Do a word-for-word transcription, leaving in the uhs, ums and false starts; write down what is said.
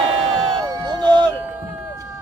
오늘.